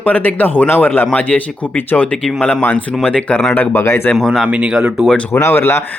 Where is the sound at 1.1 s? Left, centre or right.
Left.